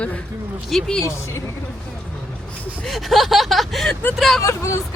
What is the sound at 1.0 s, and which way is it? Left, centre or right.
Speech, left.